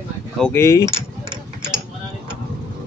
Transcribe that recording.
Okay.